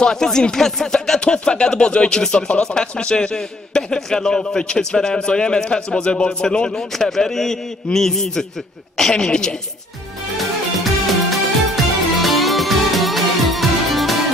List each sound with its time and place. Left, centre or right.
0.0 s a man's voice: centre
10.8 s music: centre